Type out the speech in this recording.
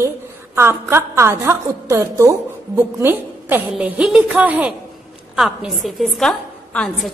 आपका आधा उत्तर तो बुक में पहले ही लिखा है, आपने सिर्फ इसका आंसर।